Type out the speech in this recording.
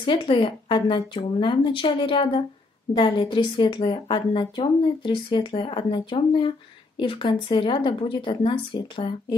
Светлые, 1 темная в начале ряда, далее 3 светлые, 1 темная, 3 светлые, 1 темная, и в конце ряда будет 1 светлая. И